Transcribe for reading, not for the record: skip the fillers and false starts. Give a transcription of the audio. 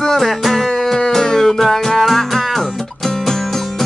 めながら。